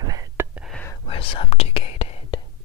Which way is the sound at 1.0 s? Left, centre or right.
Left.